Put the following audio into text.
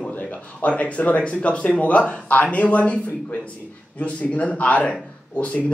हो जाएगा। और एक्सएल और एक्सी कब सेम होगा? आने वाली फ्रीक्वेंसी, जो सिग्नल आ रहा है वो सिग्नल।